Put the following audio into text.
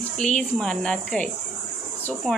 Please मारनाकाय. So कोण.